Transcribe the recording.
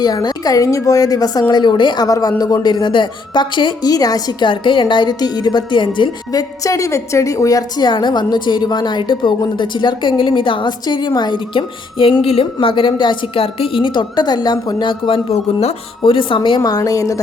ആണ് കഴിഞ്ഞുപോയ ദിവസങ്ങളിലൂടെ അവർ വന്നുകൊണ്ടിരുന്നത്. പക്ഷേ ഈ രാശിക്കാർക്ക് 2025-ൽ വെച്ചടി വെച്ചടി ഉയർച്ചയാണ് വന്നു ചേരുവാനായിട്ട് പോകുന്നത്. ചിലർക്കെങ്കിലും ഇത് ആശ്ചര്യമായിരിക്കും. എങ്കിലും മകരം രാശിക്കാർക്ക് ഇനി തൊട്ടതെല്ലാം പൊന്നാക്കുവാൻ പോകുന്ന ഒരു സമയമാണ് എന്ന്.